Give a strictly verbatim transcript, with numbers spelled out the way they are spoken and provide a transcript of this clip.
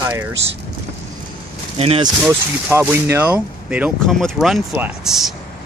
Tires. And as most of you probably know, they don't come with run flats.